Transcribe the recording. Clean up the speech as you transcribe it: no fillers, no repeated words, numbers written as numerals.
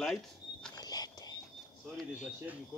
Light. Sorry, there's a shade because